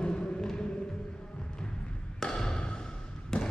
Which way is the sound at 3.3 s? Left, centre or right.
Left.